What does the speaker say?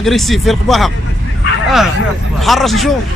Agressif في القباحه. حرش نشوف.